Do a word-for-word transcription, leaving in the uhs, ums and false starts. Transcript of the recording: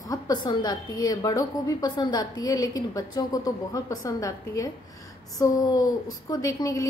बहुत पसंद आती है, बड़ों को भी पसंद आती है, लेकिन बच्चों को तो बहुत पसंद आती है। सो, उसको देखने के लिए।